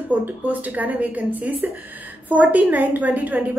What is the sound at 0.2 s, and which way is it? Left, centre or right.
A woman's voice, right.